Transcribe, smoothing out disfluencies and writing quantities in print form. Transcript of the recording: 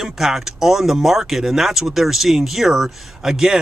Impact on the market, and that's what they're seeing here. Again,